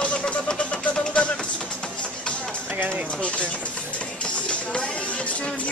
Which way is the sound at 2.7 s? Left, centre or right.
Right.